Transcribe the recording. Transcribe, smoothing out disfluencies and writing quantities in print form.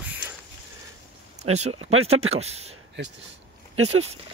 Eso, ¿cuáles están picosos? Estos. ¿Estos?